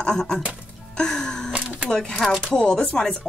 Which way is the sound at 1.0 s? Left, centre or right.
Centre.